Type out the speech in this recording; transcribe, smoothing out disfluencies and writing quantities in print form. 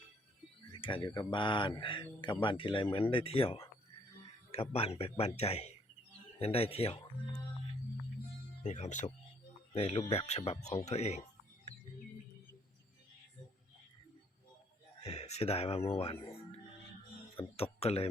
บรรยากาศอยู่กับบ้านกลับบ้านทีไรเหมือนได้เที่ยว กลับบ้านเบิกบานใจ เหมือนได้เที่ยว มีความสุขในรูปแบบฉบับของตัวเอง เสียดายว่าเมื่อวาน ฝนตกก็เลย